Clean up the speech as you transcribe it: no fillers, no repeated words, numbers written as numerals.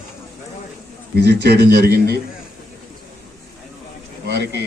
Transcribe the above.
Visit చేయడం జరిగింది. వారికి.